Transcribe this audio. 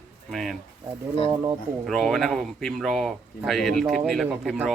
แมน เดี๋ยวรอปู่ รอไว้นะครับผมพิมพ์รอใครเห็นคลิปนี้แล้วก็พิมพ์รอ